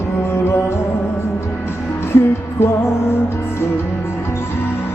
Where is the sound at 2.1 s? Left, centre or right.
Left.